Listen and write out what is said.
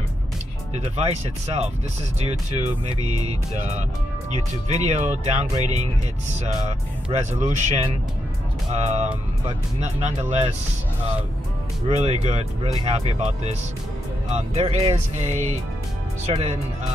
The device itself, this is due to maybe the YouTube video downgrading its resolution, but nonetheless, really good, really happy about this. There is a certain